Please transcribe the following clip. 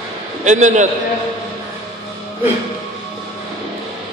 Une minute.